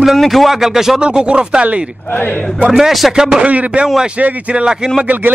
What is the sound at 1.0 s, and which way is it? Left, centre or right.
Speech, right.